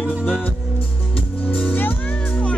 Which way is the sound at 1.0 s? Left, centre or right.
Left.